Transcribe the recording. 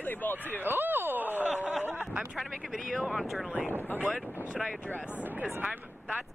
Play ball too. Oh! I'm trying to make a video on journaling. What should I address? Because that's